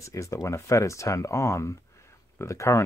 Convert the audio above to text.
Is that when a FET is turned on, that the current